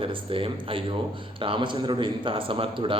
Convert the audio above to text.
తెరిస్తే, అయ్యో రామచంద్రుడు ఇంత అసమర్థుడా?